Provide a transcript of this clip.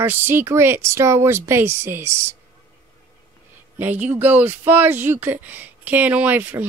Our secret Star Wars bases. Now you go as far as you can away from